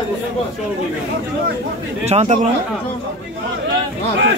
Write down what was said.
Чандта буромад?